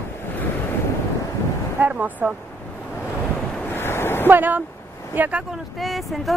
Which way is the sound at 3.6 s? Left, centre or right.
Left.